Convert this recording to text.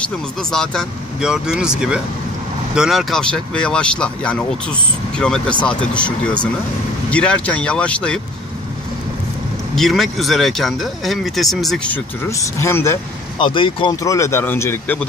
Açtığımızda zaten gördüğünüz gibi döner kavşak ve yavaşla, yani 30 km saate düşürdüğü hızını. Girerken yavaşlayıp girmek üzereyken de hem vitesimizi küçültürüz hem de adayı kontrol eder öncelikle. Bu